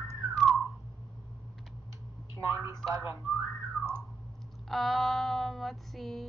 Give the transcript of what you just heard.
97. Let's see.